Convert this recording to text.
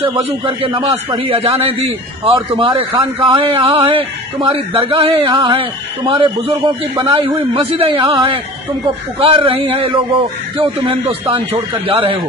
वजू करके नमाज पढ़ी, अजानें दी, और तुम्हारे खानकाहें यहाँ हैं, तुम्हारी दरगाहें यहाँ हैं, तुम्हारे बुजुर्गों की बनाई हुई मस्जिदें यहाँ हैं, तुमको पुकार रही हैं लोगों, क्यों तुम हिंदुस्तान छोड़कर जा रहे हो?